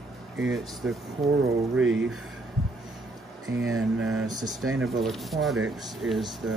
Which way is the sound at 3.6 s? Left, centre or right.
Right.